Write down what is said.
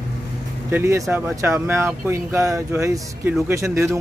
चलिए साहब, अच्छा मैं आपको इनका जो है इसकी लोकेशन दे दूँगा।